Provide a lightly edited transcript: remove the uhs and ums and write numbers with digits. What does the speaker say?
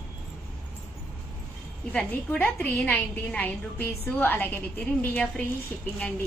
ఇవన్నీ కూడా 399 రూపీస్. అలాగే with in India free shipping అండి.